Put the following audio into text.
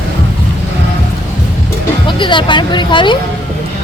પકી તાર પાણીપુરી ખાવી?